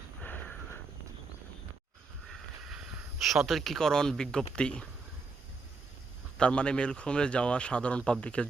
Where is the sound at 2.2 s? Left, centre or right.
Centre.